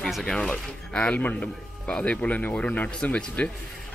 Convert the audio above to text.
പീസൊക്കെയാണുള്ളത്. ആൽമണ്ടും അതേപോലെ തന്നെ ഓരോ നട്ട്സും വെച്ചിട്ട്.